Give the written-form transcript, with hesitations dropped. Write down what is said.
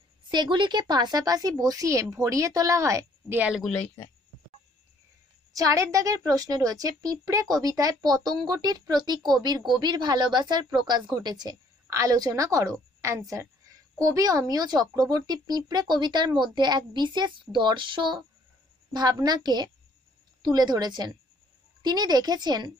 সেগুলিকে পাশাপাশি বসিয়ে ভরিয়ে তোলা হয় দেয়ালগুলোকে। চারের দাগের প্রশ্নে রয়েছে, পিঁপড়ে কবিতায় পতঙ্গটির প্রতি কবির গভীর ভালোবাসার প্রকাশ ঘটেছে, আলোচনা করো। অ্যান্সার, কবি অমিয় চক্রবর্তী পিঁপড়ে কবিতার মধ্যে এক বিশেষ দর্শ ভাবনাকে তুলে ধরেছেন। তিনি দেখেছেন।